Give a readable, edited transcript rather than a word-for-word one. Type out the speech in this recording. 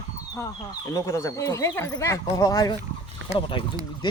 হ্যাঁ হ্যাঁ। এই নৌকাটা যাব। হে পারে যাবা। আয় আয়, ফটাফট আয়।